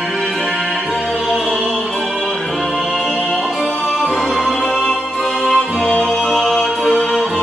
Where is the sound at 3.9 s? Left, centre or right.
Centre.